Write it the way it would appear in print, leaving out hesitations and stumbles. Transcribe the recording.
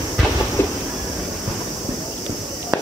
(no speech)